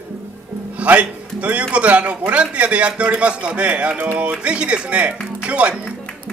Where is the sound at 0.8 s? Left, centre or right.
Right.